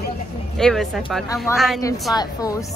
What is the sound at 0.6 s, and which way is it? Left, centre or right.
Speech, centre.